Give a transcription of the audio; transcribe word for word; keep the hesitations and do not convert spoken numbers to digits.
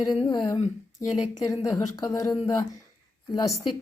Yeleklerinde, hırkalarında lastik.